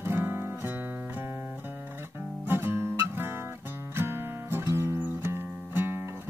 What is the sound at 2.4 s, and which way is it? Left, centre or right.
Guitar, right.